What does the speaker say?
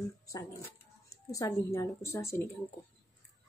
Saging. Yung saging hinalo ko sa sinigang ko.